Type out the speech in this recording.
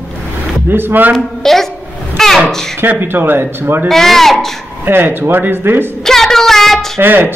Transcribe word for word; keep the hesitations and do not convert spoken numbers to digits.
This one is H. Capital H. What is H. This? H. What is this? Capital H. H.